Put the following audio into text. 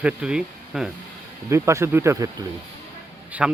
Factory, হ্যাঁ, দুই পাশে দুইটা ফ্যাক্টরি। সামনে।